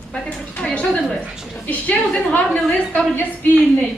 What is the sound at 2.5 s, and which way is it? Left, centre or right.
Speech, centre.